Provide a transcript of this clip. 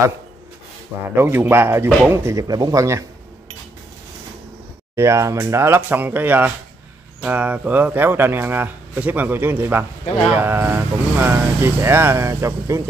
Và đối vuông 3 vuông 4 thì giật lại 4 phân nha. Thì mình đã lắp xong cái cửa kéo trên ngang cái ship ngang cô chú anh chị bằng. Thì cũng chia sẻ cho cô chú anh chị.